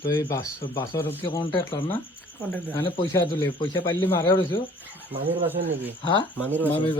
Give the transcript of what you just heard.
তো এই বাছৰ কি কণ্ট্ৰেক্টৰ না? মানে পইচা তোলে, পইচা পাৰিলে মাৰে দিছো। মামীৰ বাচন নেকি? হা। মামীৰ বাচন। মামীৰ।